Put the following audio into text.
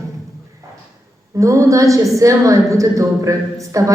Ну, наче все має бути добре. Вставай.